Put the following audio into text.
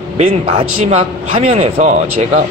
맨 마지막 화면에서 제가